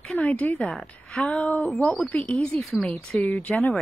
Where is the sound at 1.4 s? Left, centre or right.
Left.